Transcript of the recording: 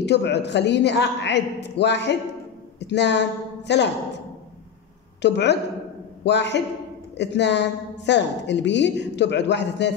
تبعد، خليني أعد، 1 2 3، تبعد 1 2 3، ال B تبعد 1 2.